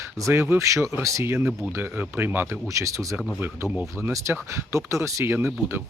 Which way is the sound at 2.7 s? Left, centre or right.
Right.